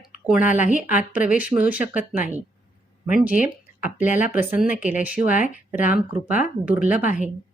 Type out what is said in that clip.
कोणालाही आत प्रवेश मिळू शकत नाही. म्हणजे आपल्याला प्रसन्न केल्याशिवाय रामकृपा दुर्लभ आहे.